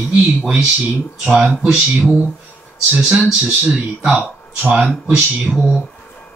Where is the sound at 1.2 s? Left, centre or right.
Right.